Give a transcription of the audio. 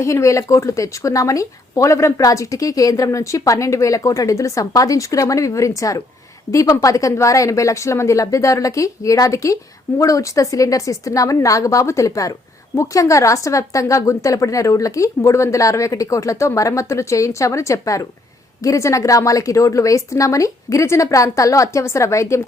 15,000 కోట్లు తెచ్చుకున్నామని, పోలవరం ప్రాజెక్టుకి కేంద్రం నుంచి 12,000 కోట్ల నిధులు సంపాదించుకున్నామని వివరించారు. దీపం పథకం ద్వారా 80 లక్షల మంది లబ్ధిదారులకి ఏడాదికి 3 ఉచిత సిలిండర్స్ ఇస్తున్నామని నాగబాబు తెలిపారు. ముఖ్యంగా రాష్ట్ర వ్యాప్తంగా గుంతలు పడిన రోడ్లకి 361 కోట్లతో మరమ్మతులు చేయించామని చెప్పారు. గిరిజన గ్రామాలకి రోడ్లు వేయిస్తున్నామని, గిరిజన ప్రాంతాల్లో అత్యవసర వైద్యం.